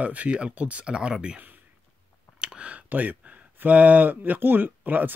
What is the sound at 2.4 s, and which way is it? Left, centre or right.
Speech, right.